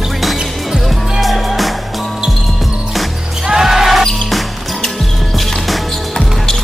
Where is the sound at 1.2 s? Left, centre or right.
Centre.